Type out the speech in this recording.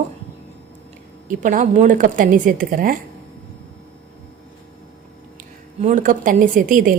இப்போ நான் 3 கப் தண்ணி சேர்த்துக்கிறேன். 3 கப் தண்ணி சேர்த்து இதை